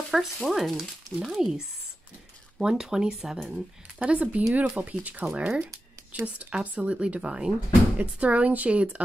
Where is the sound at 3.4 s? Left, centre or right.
Centre.